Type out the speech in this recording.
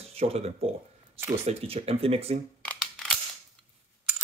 Shorter than 4. Let's do a safety check. Empty magazine.